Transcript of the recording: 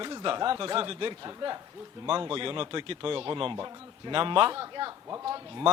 Da atasözü der ki Mango yonotoki toyoko nombak. Namba?